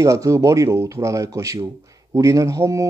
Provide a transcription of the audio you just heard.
그 머리로 돌아갈 것이요 우리는 허무.